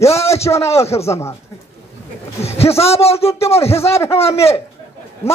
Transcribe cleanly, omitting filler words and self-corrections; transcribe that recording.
یا أسۍ چھِ وَنان ٲخر زمان۔ حساب اوس دیُن تِمن، حساب ہٮ۪وان مےٚ۔